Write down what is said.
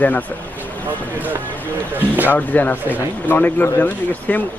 Design আছে, আরও design আছে এখানে, এখানে অনেকগুলো ডিজাইন আছে, সেম।